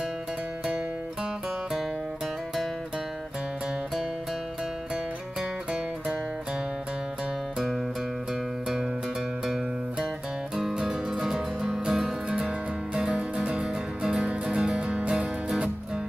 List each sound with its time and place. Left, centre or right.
10.7 s music: centre